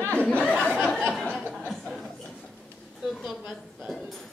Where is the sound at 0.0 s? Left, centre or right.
Left.